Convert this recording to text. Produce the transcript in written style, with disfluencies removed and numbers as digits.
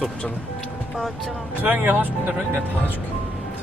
없잖아. 맞아. 소영이가 하고 싶은 대로 해. 내가 다 해줄게.